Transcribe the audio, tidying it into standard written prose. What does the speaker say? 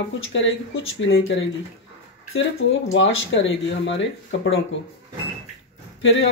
कुछ करेगी, कुछ भी नहीं करेगी, सिर्फ वो वॉश करेगी हमारे कपड़ों को। फिर।